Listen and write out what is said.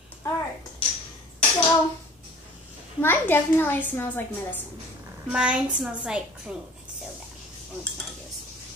Alright. So, mine definitely smells like medicine. Mine smells like cream soda. Let me smell yours.